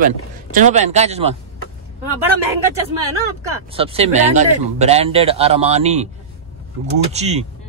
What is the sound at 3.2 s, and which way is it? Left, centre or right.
Speech, centre.